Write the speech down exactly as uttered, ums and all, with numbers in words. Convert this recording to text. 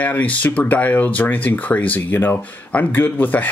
Add any super diodes or anything crazy, you know. I'm good with a